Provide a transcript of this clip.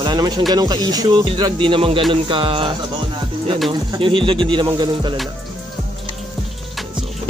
Wala naman siyang ganun ka-issue. Heel drag di naman ganun ka... Yan, no? Yung heel drag hindi naman ganun kalala. Yan, so,